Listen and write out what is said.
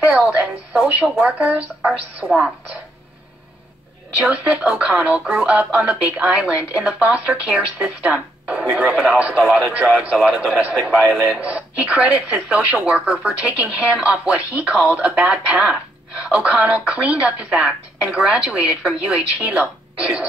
Filled and social workers are swamped. Joseph O'Connell grew up on the Big Island in the foster care system. We grew up in a house with a lot of drugs, a lot of domestic violence. He credits his social worker for taking him off what he called a bad path. O'Connell cleaned up his act and graduated from UH Hilo. She's